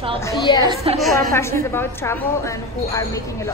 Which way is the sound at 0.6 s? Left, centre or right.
Centre.